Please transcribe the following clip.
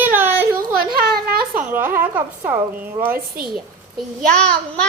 เลยทุกคนถ้าหน้า205กับ204อะยากมาก